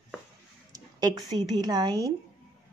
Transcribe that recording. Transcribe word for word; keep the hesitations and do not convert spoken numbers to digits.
एक सीधी लाइन।